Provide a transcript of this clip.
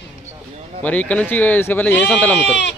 మరి ఇక్కడ నుంచి తీసుకువెళ్ళి ఏ సంతలు అమ్ముతారు?